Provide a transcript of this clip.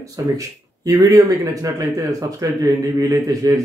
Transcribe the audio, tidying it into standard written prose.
సమీక్ష. ఈ వీడియో మీకు నచ్చినట్లయితే సబ్స్క్రైబ్ చేయండి, వీలైతే షేర్.